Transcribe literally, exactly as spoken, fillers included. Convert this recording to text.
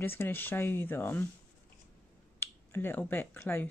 Just going to show you them a little bit closer.